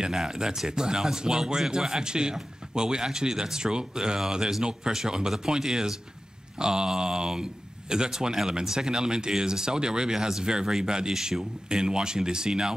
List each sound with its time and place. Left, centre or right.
0.0 s speech: centre